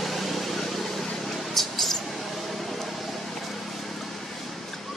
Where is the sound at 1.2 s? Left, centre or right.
Centre.